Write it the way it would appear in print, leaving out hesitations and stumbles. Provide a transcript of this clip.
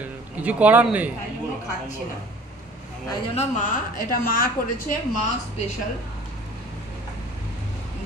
কিছু করার নেই। তাই জন্য খাচ্ছি না। তাই জন্য মা, এটা মা করেছে, মা স্পেশাল।